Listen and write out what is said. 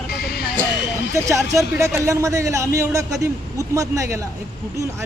आमच्या चार चार पिढ्या कल्याणमध्ये गेल्या, आम्ही एवढा कधी उत्मत नाही गेला. एक कुठून.